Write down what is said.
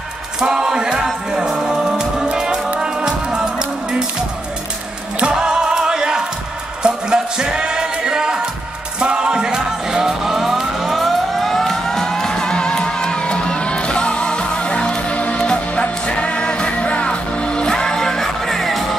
Twoje radio. To ja, to dla ciebie gra. Twoje radio. To ja, to dla ciebie gra. Radio Lublin!